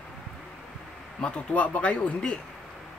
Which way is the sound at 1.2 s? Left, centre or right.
Left.